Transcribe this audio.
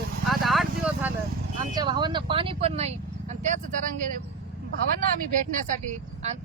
आज 8 दिवस झालं आमच्या भावांना पाणी पण नाही आणि त्याच जरांगे भावांना आम्ही भेटण्यासाठी आणि.